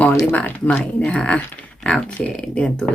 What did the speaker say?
อเลยมาอัดใหม่นะคะอ่ะโอเค เดือนตุ